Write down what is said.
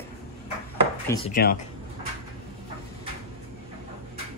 Piece of junk.